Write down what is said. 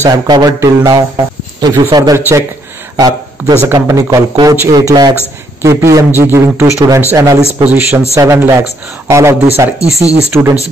I have covered till now. If you further check, there's a company called Coach, 8 lakhs, KPMG giving 2 students, analyst position 7 lakhs. All of these are ECE students.